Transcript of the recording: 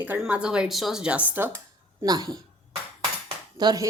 कारण माझं white sauce जास्त नाही. तर हे.